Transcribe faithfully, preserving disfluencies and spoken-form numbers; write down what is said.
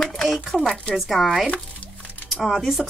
With a collector's guide. Oh, these look